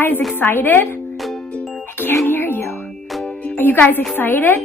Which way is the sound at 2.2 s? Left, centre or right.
Left.